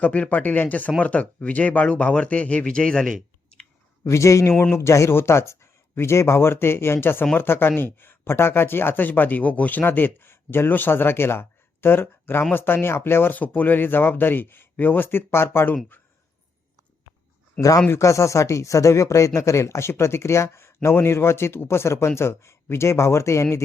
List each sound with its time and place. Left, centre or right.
0.0 s speech: left
4.0 s speech: left
4.7 s speech: left
5.1 s speech: left
13.3 s speech: left
18.0 s speech: left